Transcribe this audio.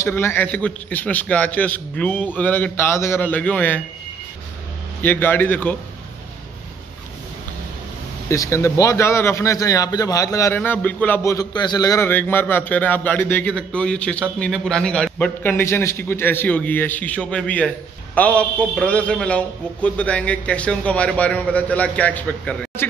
कर लें। ऐसे कुछ इसमें स्क्रैचेस, ग्लू वगैरह के टार वगैरह लगे हुए हैं। ये गाड़ी देखो, इसके अंदर बहुत ज़्यादा रफनेस है। यहाँ पे जब हाथ लगा रहे हैं ना, बिल्कुल आप बोल सकते हो ऐसे लग रहा है रेगमार पे हाथ फेर रहे हैं। आप गाड़ी देख ही सकते हो, ये 6-7 महीने पुरानी गाड़ी, बट कंडीशन इसकी कुछ ऐसी होगी है, शीशों पे भी है। अब आपको ब्रदर से मिलाऊं, वो खुद बताएंगे कैसे उनको हमारे बारे में पता चला, क्या एक्सपेक्ट कर रहे हैं।